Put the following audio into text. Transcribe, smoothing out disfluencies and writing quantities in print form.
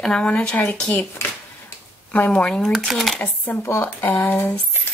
And I want to try to keep my morning routine as simple as